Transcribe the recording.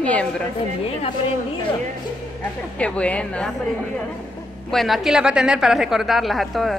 Miembros. Bien aprendido. Qué bueno. Aprendido. Bueno, aquí las va a tener para recordarlas a todas.